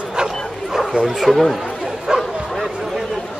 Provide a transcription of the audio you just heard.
Faire une seconde.